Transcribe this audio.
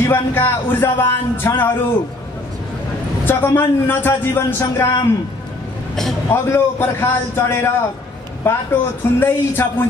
जीवनका ऊर्जावान क्षणहरू चकमन्न छ जीवन संग्राम, अग्लो पर्खाल चढेर बाटो थुन्दैछ।